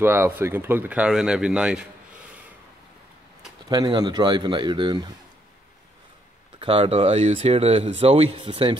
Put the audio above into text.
Well, so you can plug the car in every night, depending on the driving that you're doing. The car that I use here, the Zoe, is the same.